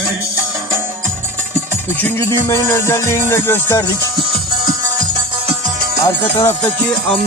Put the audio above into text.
Üçüncü düğmenin özelliğini de gösterdik. Arka taraftaki.